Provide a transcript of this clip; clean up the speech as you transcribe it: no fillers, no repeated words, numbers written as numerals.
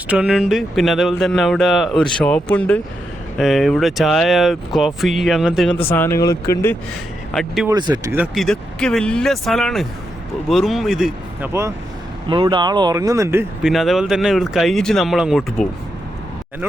Restaurant ഉണ്ട്. പിന്നെ അതേപോലെ തന്നെ അവിടെ ഒരു ഷോപ്പുണ്ട്. ഇവിടെ ചായ, കോഫി അങ്ങനത്തെ ഇങ്ങനത്തെ സാധനങ്ങളൊക്കെ ഉണ്ട്. അടിപൊളി സെറ്റ്. ഇതൊക്കെ വലിയ സ്ഥലമാണ്, വെറും ഇത്. അപ്പോൾ നമ്മളിവിടെ ആൾ ഉറങ്ങുന്നുണ്ട്. പിന്നെ അതേപോലെ തന്നെ ഇവിടെ കഴിഞ്ഞിട്ട് നമ്മൾ അങ്ങോട്ട് പോകും. എന്നോട്.